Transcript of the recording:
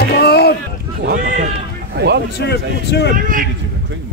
Come on! What's him? What's him?